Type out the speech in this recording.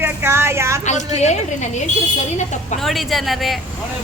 ಅಲ್ಲಿ ಕೇಳ್ರಿ, ನಾನು ಹೇಳ್ತಿರೋ ಸರಿನಾ ತಪ್ಪ? ನೋಡಿ ಜನರೇ.